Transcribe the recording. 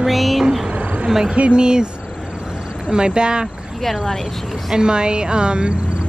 Rain and my kidneys and my back. You got a lot of issues. And my